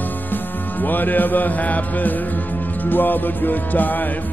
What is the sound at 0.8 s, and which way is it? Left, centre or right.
Music, left.